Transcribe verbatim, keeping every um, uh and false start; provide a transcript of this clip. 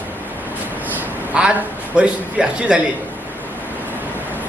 आज परिस्थिती अशी झाली आहे.